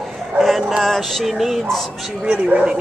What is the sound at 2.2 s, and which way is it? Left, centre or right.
Speech, right.